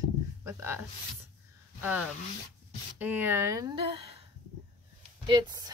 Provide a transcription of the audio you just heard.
With us. And it's